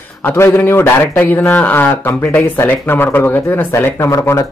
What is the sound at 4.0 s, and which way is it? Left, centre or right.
Speech, left.